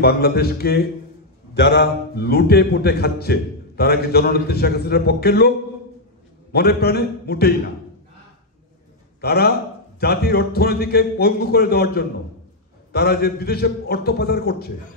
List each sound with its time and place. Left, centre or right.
0.0 s a man's voice: left
6.5 s a man's voice: left
9.2 s a man's voice: left